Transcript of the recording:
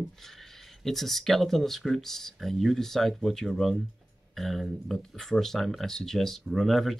It's a skeleton of scripts, and you decide what you run. But the first time I suggest run everything.